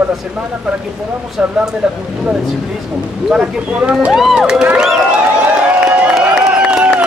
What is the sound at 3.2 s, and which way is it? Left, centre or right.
Speech, centre.